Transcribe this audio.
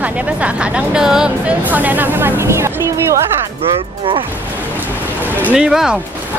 ขาเนี้ยเป็นสาขาดั้งเดิม ซึ่งเขาแนะนำให้มาที่นี่รีวิวอาหาร นี่เปล่า?